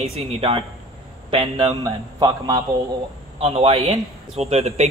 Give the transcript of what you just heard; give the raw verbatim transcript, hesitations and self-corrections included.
Easy and you don't bend them and fuck them up all on the way in. This will do the big